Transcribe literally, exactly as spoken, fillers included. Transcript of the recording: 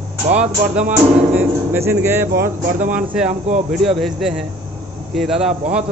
बहुत वर्धमान मशीन गए, बहुत वर्धमान से हमको वीडियो भेजते हैं कि दादा बहुत।